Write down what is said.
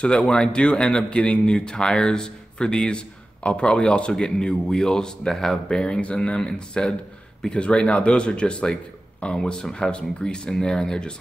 So that when I do end up getting new tires for these, I'll probably also get new wheels that have bearings in them instead, because right now those are just like have some grease in there and they're just